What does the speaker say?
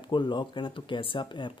को लॉक करना, तो कैसे आप ऐप।